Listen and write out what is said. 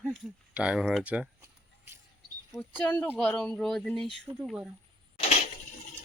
Time হয়েছে। প্রচন্ড গরম, রোদ নেই, শুধু গরম।